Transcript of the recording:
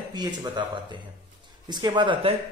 PH बता पाते हैं। इसके बाद आता है।